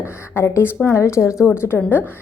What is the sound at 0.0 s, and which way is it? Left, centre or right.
Speech, left.